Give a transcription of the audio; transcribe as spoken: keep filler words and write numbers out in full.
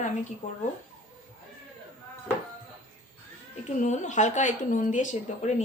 আমি কি করব, একটু নুন, হালকা একটু নুন দিয়ে সেদ্ধ করে।